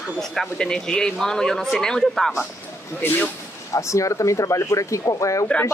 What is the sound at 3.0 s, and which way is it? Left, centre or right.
Speech, left.